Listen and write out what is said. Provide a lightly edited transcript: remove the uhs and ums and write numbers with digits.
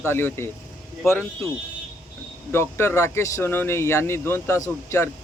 आले होते, परंतु डॉक्टर राकेश सोनवणे यांनी 2 तास उपचार.